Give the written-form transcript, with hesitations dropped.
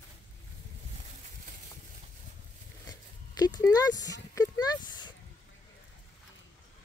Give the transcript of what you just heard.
Good night, good night.